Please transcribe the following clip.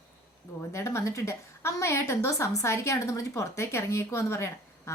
ഗോവിന്ദേട്ടൻ വന്നിട്ടുണ്ട്, അമ്മയായിട്ട് എന്തോ സംസാരിക്കാനുണ്ടെന്ന് പറഞ്ഞ് പുറത്തേക്ക് ഇറങ്ങിയേക്കുവാന്ന് പറയണം.